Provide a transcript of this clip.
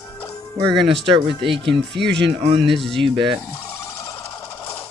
We're going to start with a Confusion on this Zubat.